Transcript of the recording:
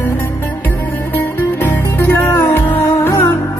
Κι αν